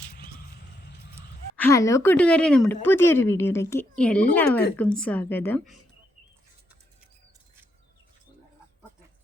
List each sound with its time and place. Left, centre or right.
0.8 s a sound: left
1.5 s speech: centre
4.4 s speech: left
4.8 s a woman's voice: centre